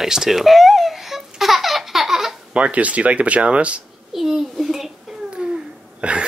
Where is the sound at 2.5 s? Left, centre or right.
Right.